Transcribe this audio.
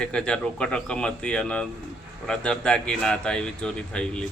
1000 રોકડ રકમ હતી અને થોડા દરદાગીના હતા, એવી ચોરી થયેલી.